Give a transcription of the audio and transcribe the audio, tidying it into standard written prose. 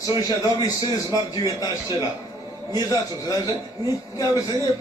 Sąsiadowi syn zmarł 19 lat. Nie zaczął, znaczy, nawet nie.